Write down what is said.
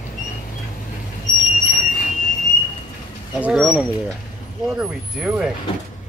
How's it going over there? What are we doing?